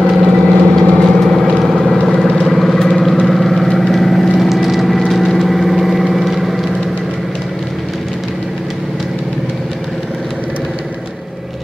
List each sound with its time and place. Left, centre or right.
0.1 s vehicle: centre
1.2 s vehicle: centre